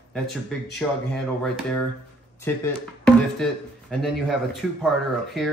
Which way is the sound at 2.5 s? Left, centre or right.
Centre.